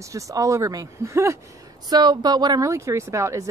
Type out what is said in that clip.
It's just all over me. So, but what I'm really curious about is